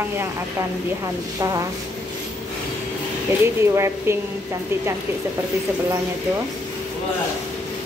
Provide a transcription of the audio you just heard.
Yang akan dihantar. Jadi di wrapping cantik-cantik seperti sebelahnya itu.